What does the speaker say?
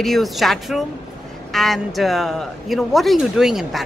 Radio's chat room. And, what are you doing in Paris?